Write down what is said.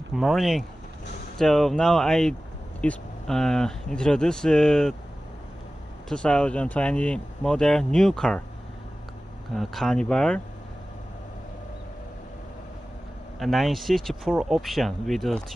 Morning. So now I introduce 2020 model new car, Carnival 964 option with